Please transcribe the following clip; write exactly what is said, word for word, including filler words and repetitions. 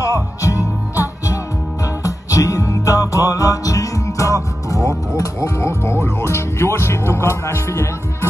Csinta, csinta, csinta, palacsinta, pa, pa, pa, pa, palacsinta. Gyorsítunk, András, figyelj!